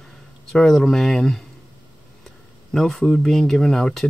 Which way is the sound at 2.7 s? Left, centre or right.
Centre.